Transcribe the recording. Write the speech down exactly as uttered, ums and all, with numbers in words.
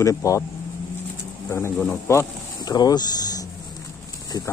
Ini pot, ning ngono pot terus.